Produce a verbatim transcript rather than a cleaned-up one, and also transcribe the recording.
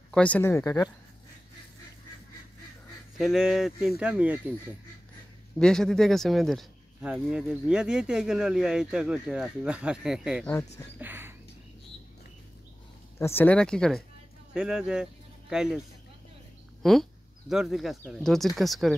কয় ছেলে মেয়ে কাকার? ছেলে তিনটা, মেয়ে তিনটে। বিয়ে শাদী দিয়ে গেছে মেয়েদের? হ্যাঁ, মেয়েদের বিয়ে দিয়ে তো এইগুলো লিয়ে এইটা করতে আসি বাবা। আচ্ছা, আর ছেলেরা কি করে? ছেলে যে টাইলেস। হুম, দর্জির কাজ করে। দর্জির কাজ করে।